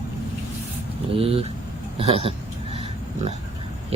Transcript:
นะ